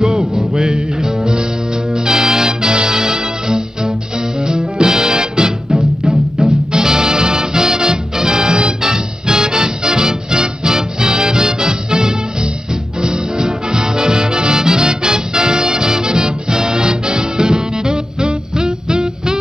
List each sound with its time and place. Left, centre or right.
0.0 s music: centre